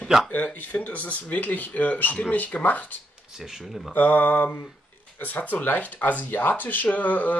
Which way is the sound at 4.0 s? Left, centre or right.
Left.